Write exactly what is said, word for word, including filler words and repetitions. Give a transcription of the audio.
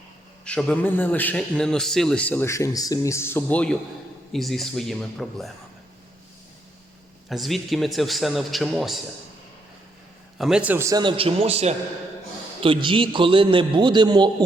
Щоб ми не лише не носилися лише самі з собою і зі своїми проблемами. А звідки ми це все навчимося? А ми це все навчимося тоді, коли не будемо.